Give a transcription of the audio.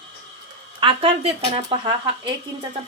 आकार देताना पहा, हा 1 इंचाचा.